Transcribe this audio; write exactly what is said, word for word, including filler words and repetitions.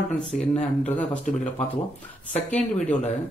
Importance என்ன அப்படின்றத first வீடியோவில் பார்த்துருவோம். செகண்ட் வீடியோவில்.